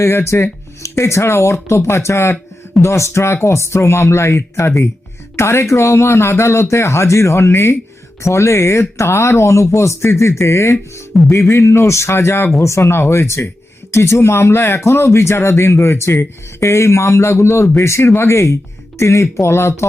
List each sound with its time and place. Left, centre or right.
0.0 s speech: left